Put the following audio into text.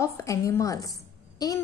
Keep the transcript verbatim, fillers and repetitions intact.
Of animals. In.